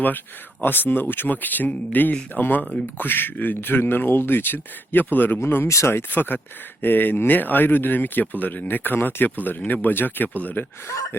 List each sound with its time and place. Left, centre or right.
0.6 s speech: left
5.6 s speech: left
5.9 s speech: left
11.1 s speech: left